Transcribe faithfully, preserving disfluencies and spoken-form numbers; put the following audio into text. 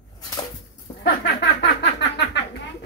Nhanh, nhanh, nhanh.